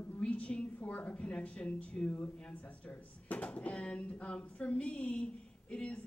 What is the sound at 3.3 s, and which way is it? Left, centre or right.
A woman's voice, left.